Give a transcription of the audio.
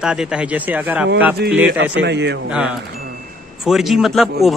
बता देता है। जैसे अगर आपका प्लेट ऐसे ये हो गया। हाँ, 4G मतलब।